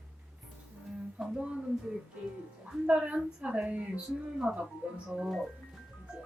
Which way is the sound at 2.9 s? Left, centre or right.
Right.